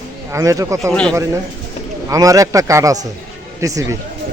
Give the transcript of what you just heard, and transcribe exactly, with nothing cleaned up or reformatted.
আমি এটা কথা বলতে পারি না। আমার একটা কার্ড আছে টিসিবি।